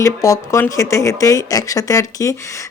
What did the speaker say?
Popcorn খেতে খেতেই একসাথে আর কি।